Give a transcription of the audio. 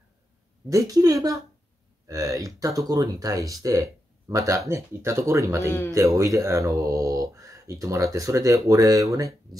できれば、行ったところに対して、またね、行ったところにまた行って、おいで、行ってもらって、それでお礼をね、